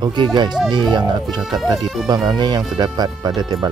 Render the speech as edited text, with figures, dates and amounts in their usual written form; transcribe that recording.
Okey guys, ni yang aku cakap tadi, lubang angin yang terdapat pada tebal.